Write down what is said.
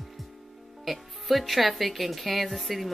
Foot traffic in Kansas City,